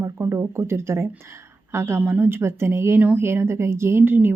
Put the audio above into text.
ಮಾಡಿಕೊಂಡು ಕೂತಿರ್ತಾರೆ. ಆಗ ಮನೋಜ್ ಬರ್ತಾನೆ. ಏನು ಏನಂದಾಗ, ಏನ್ರಿ ನೀವು?